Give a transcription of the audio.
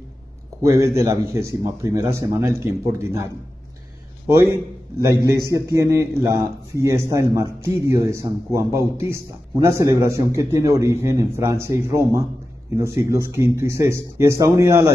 Jueves de la 21ª semana del tiempo ordinario. Hoy la Iglesia tiene la fiesta del martirio de San Juan Bautista, una celebración que tiene origen en Francia y Roma en los siglos V y VI, y está unida a la